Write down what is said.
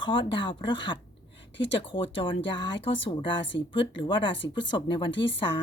เคราะห์ดาวพฤหัส ที่จะโคจรย้ายเข้าสู่ราศีพฤษหรือว่าราศีพฤษภในวันที่